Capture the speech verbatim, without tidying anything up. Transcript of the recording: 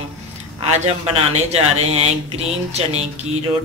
आज हम बनाने जा रहे हैं ग्रीन चने की रोटी।